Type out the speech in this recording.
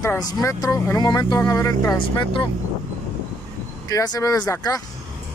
Transmetro, en un momento van a ver el Transmetro, que ya se ve desde acá.